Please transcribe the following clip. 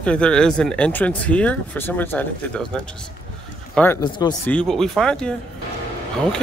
Okay, there is an entrance here. For some reason, I didn't think there was an entrance. All right, let's go see what we find here. Okay.